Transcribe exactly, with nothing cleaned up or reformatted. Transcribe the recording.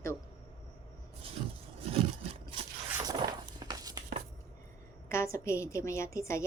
ตุ เก้า สพเพ เหติมยทิสาย